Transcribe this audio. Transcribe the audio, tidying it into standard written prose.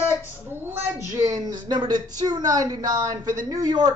Legends, number to 299 for the New York